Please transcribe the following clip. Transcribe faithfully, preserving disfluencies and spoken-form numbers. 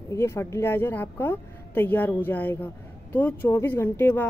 ये फर्टिलाइज़र आपका तैयार हो जाएगा। तो चौबीस घंटे बाद।